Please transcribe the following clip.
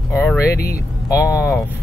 Already off.